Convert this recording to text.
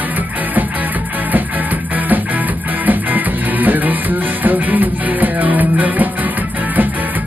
Little sister, who's the only one?